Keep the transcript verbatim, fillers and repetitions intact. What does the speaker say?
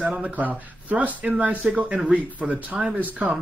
Sat on the cloud. Thrust in thy sickle and reap, for the time is come.